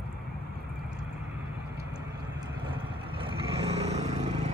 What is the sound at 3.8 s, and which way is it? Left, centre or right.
Vehicle, right.